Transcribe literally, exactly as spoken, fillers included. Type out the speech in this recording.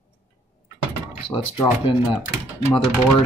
So let's drop in that motherboard.